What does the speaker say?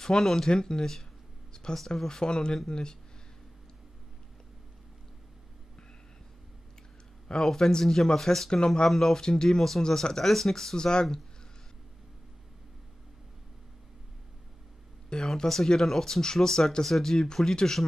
Vorne und hinten nicht. Es passt einfach vorne und hinten nicht. Ja, auch wenn sie ihn hier mal festgenommen haben, da auf den Demos und so, das hat alles nichts zu sagen. Ja, und was er hier dann auch zum Schluss sagt, dass er die politische